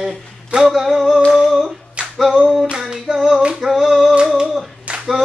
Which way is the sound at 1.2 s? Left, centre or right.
Centre.